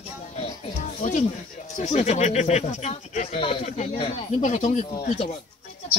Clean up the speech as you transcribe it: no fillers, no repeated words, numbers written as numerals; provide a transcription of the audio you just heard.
我这几十万，恁捌个统计几十万。